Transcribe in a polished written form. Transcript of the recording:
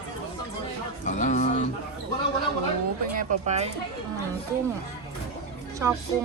โอ้เป็นไงป๊าป๊ากุ้ง ชอบกุ้ง。